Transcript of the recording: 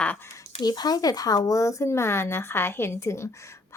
มีไพ่ The Tower ขึ้นมานะคะ เห็นถึง